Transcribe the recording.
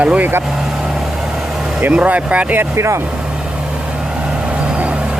ลุยครับ M108S พี่น้อง